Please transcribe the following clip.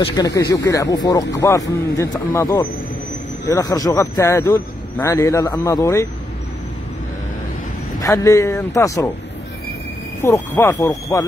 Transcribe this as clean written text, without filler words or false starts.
كانوا كيجيو كيلعبوا فرق كبار في مدينة الناظور، الا خرجوا غير بالتعادل مع الهلال الناظوري بحال اللي انتصروا. فرق كبار، فرق كبار.